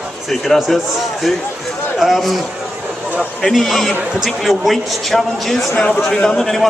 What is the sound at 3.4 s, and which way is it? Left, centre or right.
Speech, centre.